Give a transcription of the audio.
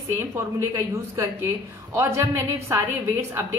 Same फॉर्मूले का use करके, और जब मैंने सारे वेट्स अपडेट।